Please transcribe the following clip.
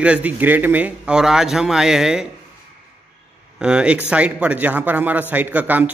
The great में। और आज हम आए हैं एक साइट पर जहां पर हमारा साइट का काम।